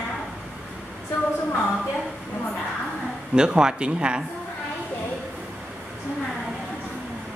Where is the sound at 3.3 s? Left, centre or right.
Centre.